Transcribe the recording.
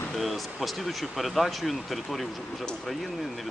З послідуючою передачею на територію вже України.